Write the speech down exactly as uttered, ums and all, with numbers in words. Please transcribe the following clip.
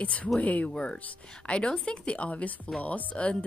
It's way worse. I don't think the obvious flaws on